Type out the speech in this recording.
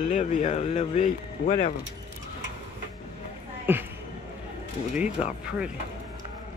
Olivia, Olivia, whatever. Well, these are pretty.